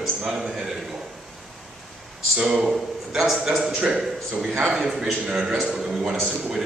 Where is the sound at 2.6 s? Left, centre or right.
Centre.